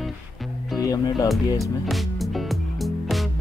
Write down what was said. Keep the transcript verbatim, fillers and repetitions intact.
तो ये हमने डाल दिया इसमें।